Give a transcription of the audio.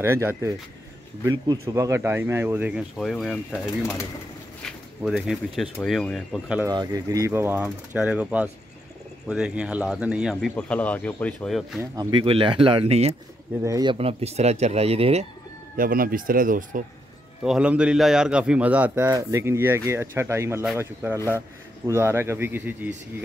रहे हैं जाते हुए, बिल्कुल सुबह का टाइम है। वो देखें सोए हुए हैं हम साहब भी हमारे, वो देखें पीछे सोए हुए हैं पंखा लगा के। गरीब अवाम बेचारे के पास वो देखें हालात नहीं है, हम भी पंखा लगा के ऊपर ही सोए होते हैं, हम भी कोई लैंड लाड नहीं है। ये देखें ये अपना बिस्तरा चल रहा है, ये देख रहे ये अपना बिस्तरा है दोस्तों। तो अल्हम्दुलिल्लाह यार काफ़ी मज़ा आता है, लेकिन ये है कि अच्छा टाइम, अल्लाह का शुक्र, अल्लाह गुजारा है, कभी किसी चीज़ की।